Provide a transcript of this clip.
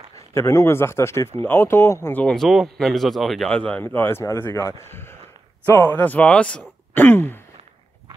Ich habe ja nur gesagt, da steht ein Auto und so und so. Na, mir soll es auch egal sein. Mittlerweile ist mir alles egal. So, das war's.